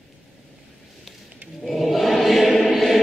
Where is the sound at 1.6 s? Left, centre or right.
Centre.